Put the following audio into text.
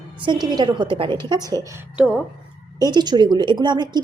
সেন্টিমিটারও হতে পারে, ঠিক আছে? তো এই যে চুড়িগুলো, এগুলো আমরা কি